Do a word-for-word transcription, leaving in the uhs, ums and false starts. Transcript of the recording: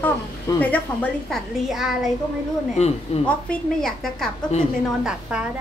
ห้อง อืม เป็นเจ้าของบริษัทลีอาอะไรก็ไม่รู้เนี่ย อืมอืม ออฟฟิศไม่อยากจะกลับก็ขึ้นไปนอนดาดฟ้าได้